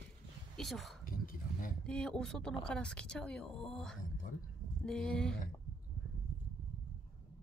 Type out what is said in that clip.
よいしょ。元気だね。ねえ、お外のカラス来ちゃうよ。ねえ。